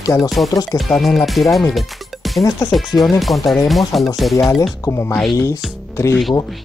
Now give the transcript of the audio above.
que a los otros que están en la pirámide. En esta sección encontraremos a los cereales como maíz, trigo,